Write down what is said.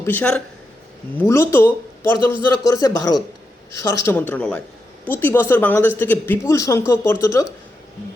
ভিসার মূলত পর্যালোচনা করেছে ভারত স্বরাষ্ট্র মন্ত্রণালয়। প্রতি বছর বাংলাদেশ থেকে বিপুল সংখ্যক পর্যটক।